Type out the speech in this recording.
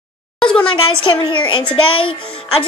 What's going on, guys? Kevin here, and today I